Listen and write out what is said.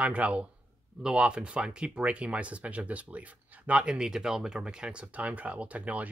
Time travel, though often fun, keep breaking my suspension of disbelief. Not in the development or mechanics of time travel technology.